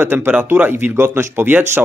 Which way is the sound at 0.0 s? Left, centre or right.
Right.